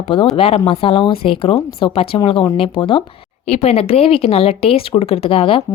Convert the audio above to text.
போதும், வேறு மசாலாவும் சேர்க்குறோம். ஸோ பச்சை மிளகா ஒன்றே போதும். இப்போ இந்த கிரேவிக்கு நல்ல டேஸ்ட் கொடுக்கறதுக்காக.